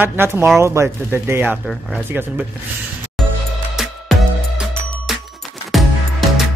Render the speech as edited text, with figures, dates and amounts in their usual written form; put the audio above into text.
Not tomorrow, but the day after. All right, see you guys in a bit.